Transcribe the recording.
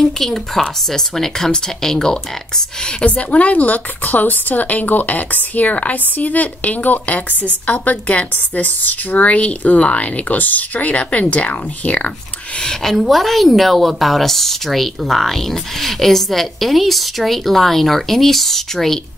Thinking process when it comes to angle X is that when I look close to angle X here, I see that angle X is up against this straight line. It goes straight up and down here. And what I know about a straight line is that any straight line or any straight